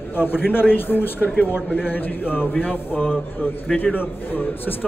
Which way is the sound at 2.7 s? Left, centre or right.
Left.